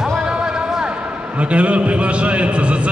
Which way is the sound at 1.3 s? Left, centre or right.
Right.